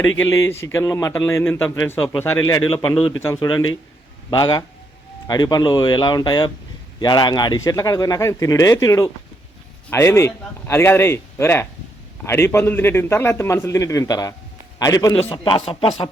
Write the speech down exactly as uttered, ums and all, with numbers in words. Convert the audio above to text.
అడవికి వెళ్ళి చికెన్లు మటన్లు ఏం తింటాం ఫ్రెండ్స్. ఒకసారి వెళ్ళి అడవిలో పండ్లు చూపించాం చూడండి బాగా. అడవి పండ్లు ఎలా ఉంటాయో. ఏడా అడవి చెట్ల కాడికి పోయినాక తినుడే తినుడు. అదేంది అది కాదు రే ఎవరే, అడవి పందులు తినేటి తింటారా లేకపోతే మనుషులు తినేటి తింటారా? అడవి పందులు సప్పా సప్పా సప్ప.